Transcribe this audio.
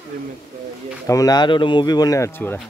ତମ ନାଁରେ ଗୋଟେ ମୁଭି ବନେଇବାର ଅଛି ପୁରା।